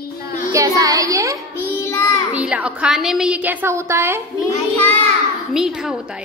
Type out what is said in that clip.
कैसा है ये? पीला। पीला। और खाने में ये कैसा होता है? मीठा। मीठा होता है।